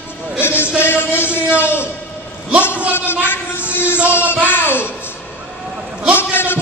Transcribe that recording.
In the state of Israel, look what democracy is all about. Look at the